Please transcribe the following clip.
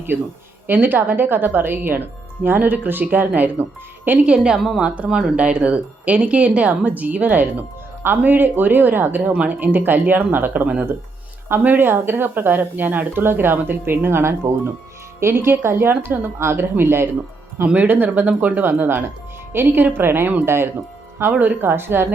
എന്നിട്ട് അവന്റെ കഥ പറയുകയാണ്. ഞാനൊരു കൃഷിക്കാരനായിരുന്നു. എനിക്ക് എന്റെ അമ്മ മാത്രമാണ് ഉണ്ടായിരുന്നത്. എനിക്ക് എന്റെ അമ്മ ജീവനായിരുന്നു. അമ്മയുടെ ഒരേ ഒരു ആഗ്രഹമാണ് എന്റെ കല്യാണം നടക്കണമെന്നത്. അമ്മയുടെ ആഗ്രഹപ്രകാരം ഞാൻ അടുത്തുള്ള ഗ്രാമത്തിൽ പെണ്ണ് കാണാൻ പോകുന്നു. എനിക്ക് കല്യാണത്തിനൊന്നും ആഗ്രഹമില്ലായിരുന്നു. അമ്മയുടെ നിർബന്ധം കൊണ്ട് വന്നതാണ്. എനിക്കൊരു പ്രണയമുണ്ടായിരുന്നു. അവൾ ഒരു കാശുകാരനെ.